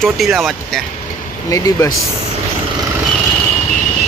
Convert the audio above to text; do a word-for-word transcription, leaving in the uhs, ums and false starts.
ચોટીલા માટે mini bus.